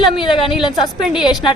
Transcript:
మీద కానీ వీళ్ళని సస్పెండ్ చేసిన.